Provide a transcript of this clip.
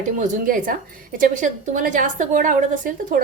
मोजून घ्यायचा. याच्यापेक्षा तुम्हाला जास्त गोड आवडत असेल तर थोडं.